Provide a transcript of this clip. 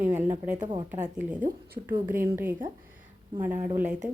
మేము వెళ్ళినప్పుడైతే వాటర్ అది లేదు. చుట్టూ గ్రీనరీగా మడ అడవులు అయితే.